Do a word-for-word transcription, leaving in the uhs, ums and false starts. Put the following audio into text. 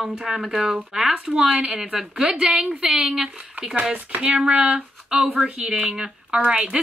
Time ago. Last one, and it's a good dang thing because camera overheating. All right, this